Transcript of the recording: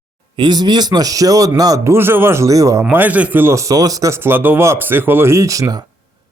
І, звісно, ще одна дуже важлива, майже філософська складова, психологічна.